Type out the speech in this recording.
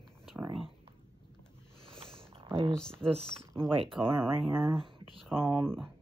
Sorry. I use this white color right here, which is called